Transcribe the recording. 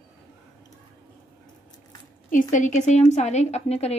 इस तरीके से ही हम सारे अपने करेले।